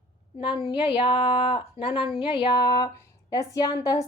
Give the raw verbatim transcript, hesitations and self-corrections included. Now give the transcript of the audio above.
నన్యయా ననన్యయా యస్యాంతః.